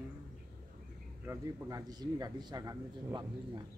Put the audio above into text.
Berarti pengganti sini nggak bisa, nggak nutup waktunya.